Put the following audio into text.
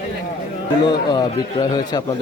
গুলো বিক্রয় হয়েছে আপনাদের।